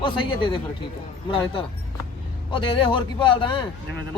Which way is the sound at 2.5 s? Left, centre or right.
Centre.